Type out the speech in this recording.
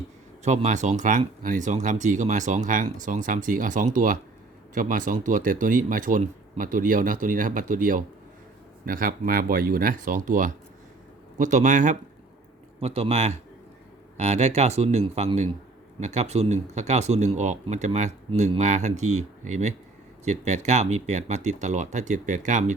ชอบมา 2 ครั้ง อันนี้2 3 4ก็มา 2 ครั้ง 2 3 4อ่ะ2ตัว ชอบมา 2 ตัว แต่ตัวนี้มาชนมาตัวเดียวนะตัวนี้นะครับมาตัวเดียวนะครับ มาบ่อยอยู่นะ 2 ตัวงวดต่อมาครับงวดต่อมาได้ 901 ฝั่งหนึ่งนะครับ01ถ้า 901 ออกมันจะมา 1 มาทันทีเห็นไหม789 มี 8 มาติดตลอดถ้า 789 มี